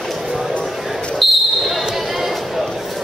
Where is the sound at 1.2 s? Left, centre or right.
Centre.